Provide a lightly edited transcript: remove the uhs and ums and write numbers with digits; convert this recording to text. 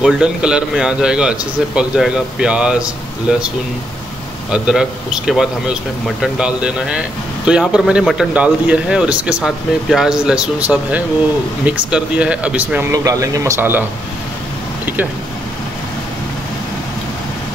Golden colour में आ जाएगा, अच्छे से पक जाएगा प्याज, लहसुन, अदरक। उसके बाद हमें उसमें मटन डाल देना है। तो यहाँ पर मैंने मटन डाल दिया है और इसके साथ में प्याज लहसुन सब है वो मिक्स कर दिया है। अब इसमें हम लोग डालेंगे मसाला, ठीक है।